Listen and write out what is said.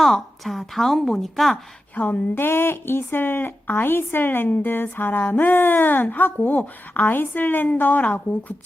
자, 다음 보니까 현대 아이슬란드 사람은 하고 아이슬란더라고.